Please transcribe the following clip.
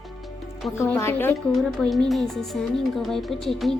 ఒకవైపు అయితే కూర పొయ్యి మీద వేసేసాను, ఇంకోవైపు చట్నీ.